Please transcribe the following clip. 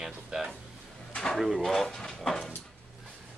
Handled that? Really well.